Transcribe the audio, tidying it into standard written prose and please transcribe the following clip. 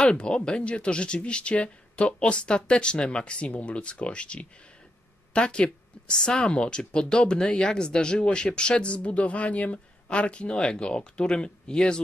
Albo będzie to rzeczywiście to ostateczne maksimum ludzkości. Takie samo, czy podobne, jak zdarzyło się przed zbudowaniem Arki Noego, o którym Jezus